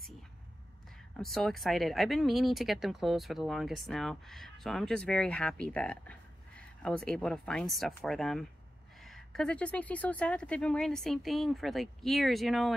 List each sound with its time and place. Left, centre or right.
1.1 s speech: centre